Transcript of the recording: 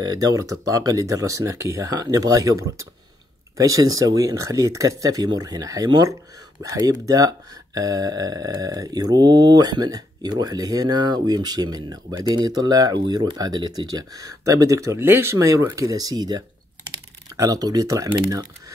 دورة الطاقة اللي درسناك إياها، نبغاه يبرد، فايش نسوي؟ نخليه يتكثف، يمر هنا، حيمر وحيبدأ يروح لهنا ويمشي منه، وبعدين يطلع ويروح في هذا الاتجاه. طيب يا دكتور، ليش ما يروح كذا سيدة على طول يطلع منه؟